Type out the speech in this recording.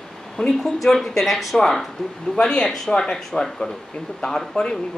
উনি খুব জোর দিতেন 108, দুবারই 108 108 করো, কিন্তু তারপরে উনি।